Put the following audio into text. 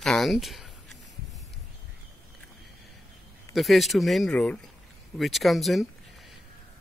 And the phase 2 main road, which comes in.